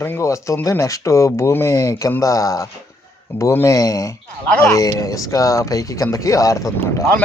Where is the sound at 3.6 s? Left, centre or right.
Left.